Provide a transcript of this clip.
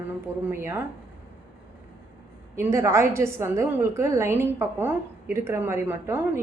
பொறுமையாக. இந்த ராயஜஸ் வந்து உங்களுக்கு லைனிங் பக்கம் இருக்கிற மாதிரி மட்டும்.